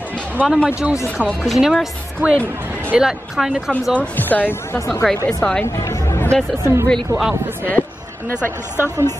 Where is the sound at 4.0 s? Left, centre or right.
Left.